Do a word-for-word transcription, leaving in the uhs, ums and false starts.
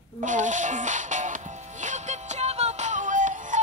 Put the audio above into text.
Mashi. You could travel the world.